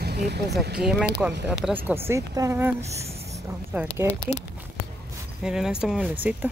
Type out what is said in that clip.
Y pues aquí me encontré otras cositas. Vamos a ver qué hay aquí. Miren este mueblecito.